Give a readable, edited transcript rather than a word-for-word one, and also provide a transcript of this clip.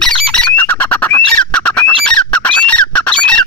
(no speech)